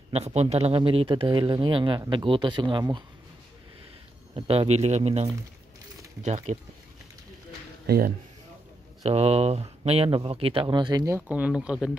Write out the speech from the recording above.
Nakapunta lang kami dito dahil ngayon nga nag-utos yung amo. Nagpabili kami ng jacket. Ayan. So, ngayon napapakita ko na sa inyo kung anong kaganda.